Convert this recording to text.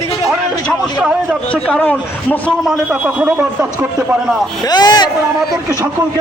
অনেক সমস্যা হয়ে যাচ্ছে, কারণ মুসলমান এটা কখনো বরদাস্ত করতে পারে না। আমাদেরকে সকলকে।